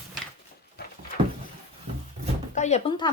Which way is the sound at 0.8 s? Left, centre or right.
Left.